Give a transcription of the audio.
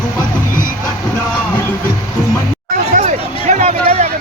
ఈ గడ్డ నిలువెత్తు.